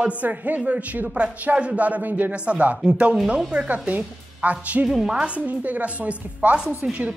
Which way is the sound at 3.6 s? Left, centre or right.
Right.